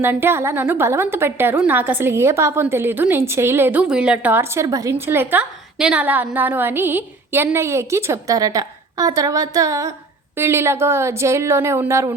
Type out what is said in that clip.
అంటే అలా నన్ను బలవంత పెట్టారు, నాకు అసలు ఏ పాపం తెలియదు, నేను చేయలేదు, వీళ్ళ టార్చర్ భరించలేక నేను అలా అన్నాను అని ఎన్ఐఏకి చెప్తారట. ఆ తర్వాత వీళ్ళు ఇలాగ జైల్లోనే ఉన్నారు.